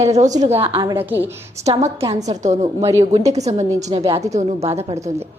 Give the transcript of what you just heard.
నెల రోజులుగా ఆవిడకి స్టమక్ క్యాన్సర్తోనూ మరియు గుండెకు సంబంధించిన వ్యాధితోనూ బాధపడుతుంది.